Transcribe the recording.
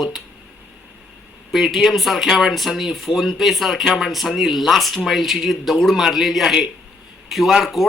Paytm सारख्या माणसांनी, PhonePe सारख्या माणसांनी लास्ट माईलची जी दौड मारलेली आहे, QR code.